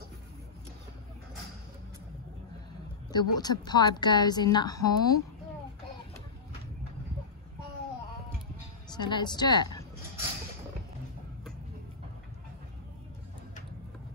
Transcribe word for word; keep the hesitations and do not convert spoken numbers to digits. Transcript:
The water pipe goes in that hole. So let's do it.